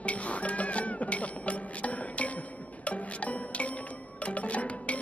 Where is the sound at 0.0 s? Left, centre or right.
Left.